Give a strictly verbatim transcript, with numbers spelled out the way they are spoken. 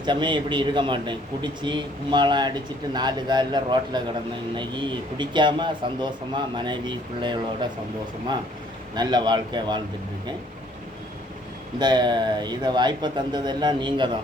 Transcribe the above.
சமயம் இப்படி இருக்க மாட்டேன். குடித்து கும்மாளம் அடிச்சுட்டு நாலு காலில் ரோட்டில் கிடந்தேன். இன்னைக்கு குடிக்காமல் சந்தோஷமாக மனைவி பிள்ளைகளோட சந்தோஷமாக நல்ல வாழ்க்கை வாழ்ந்துட்டுருக்கேன். இந்த இதை வாய்ப்பை தந்ததெல்லாம் நீங்கள் தான்.